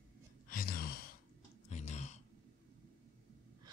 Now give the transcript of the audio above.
I know, I know.